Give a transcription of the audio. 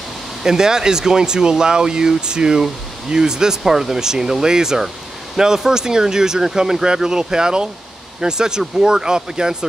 And that is going to allow you to use this part of the machine, the laser. Now the first thing you're gonna do is you're gonna come and grab your little paddle. You're gonna set your board up against.